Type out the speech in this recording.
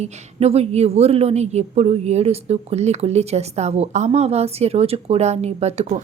నువ్వు ఈ ఊరిలోనే ఎప్పుడు ఏడుస్తూ కుల్లి కుల్లి చేస్తావు. అమావాస్య రోజు కూడా నీ బతుకు.